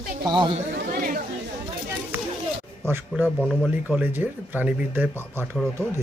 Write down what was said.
পাঁশকুড়া বনমালী কলেজের প্রাণীবিদ্যায় পাঠরত।